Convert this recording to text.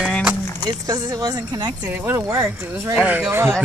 It's because it wasn't connected. It would have worked. It was ready to go up.